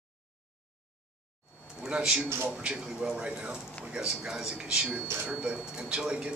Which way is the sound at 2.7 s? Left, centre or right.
Centre.